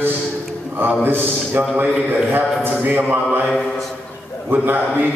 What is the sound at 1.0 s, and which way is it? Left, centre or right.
Speech, right.